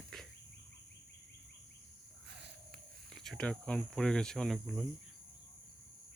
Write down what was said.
কিছুটা কারণ পড়ে গেছে অনেকগুলোই।